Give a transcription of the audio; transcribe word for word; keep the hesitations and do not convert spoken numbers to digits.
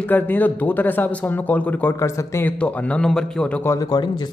करते हैं तो दो तरह से आप इस फॉर्म में कॉल को रिकॉर्ड कर सकते हैं। एक तो अननोन नंबर की auto call recording, जिस